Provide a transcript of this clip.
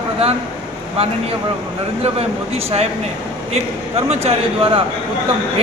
પ્રધાન માનનીય નરેન્દ્રભાઈ મોદી સાહેબને એક કર્મચારીઓ દ્વારા ઉત્તમ.